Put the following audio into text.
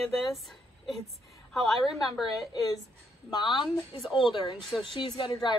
This, it's how I remember it is mom is older, and so she's got to drive.